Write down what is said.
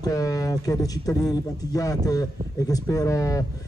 Che dei cittadini di Pantigliate e che spero